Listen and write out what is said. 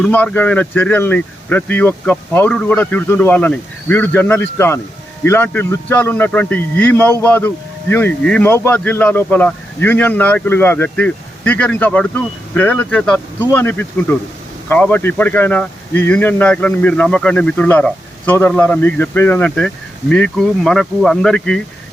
దుర్మార్గమైన చర్యల్ని ప్రతి ఒక్క పౌరుడు కూడా తిడుతుండ్రు వాళ్ళని, వీడు జర్నలిస్టా అని. ఇలాంటి లుచ్చాలు ఉన్నటువంటి ఈ మహబూబాద్ జిల్లా లోపల యూనియన్ నాయకులుగా వ్యక్తీకరించబడుతూ ప్రజల చేత తూ అనిపించుకుంటారు. కాబట్టి ఇప్పటికైనా ఈ యూనియన్ నాయకులను మీరు నమ్మకండి మిత్రులారా, సోదరులారా. మీకు చెప్పేది ఏంటంటే, మీకు మనకు అందరికీ.